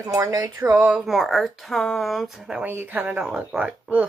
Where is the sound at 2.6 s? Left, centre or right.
Right.